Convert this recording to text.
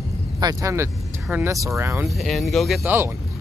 All right, time to turn this around and go get the other one.